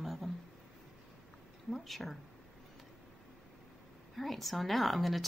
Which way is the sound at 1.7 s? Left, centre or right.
Centre.